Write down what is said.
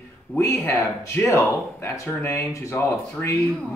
We have Jill, that's her name. She's all of 3